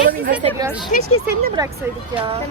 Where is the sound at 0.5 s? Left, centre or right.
Centre.